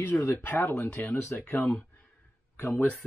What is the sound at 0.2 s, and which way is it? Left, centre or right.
Speech, left.